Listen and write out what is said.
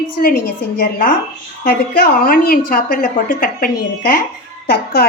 மினிட்ஸில் நீங்கள் செஞ்சிடலாம். அதுக்கு ஆனியன் சாப்பரில் போட்டு கட் பண்ணியிருக்கேன். தக்காளி.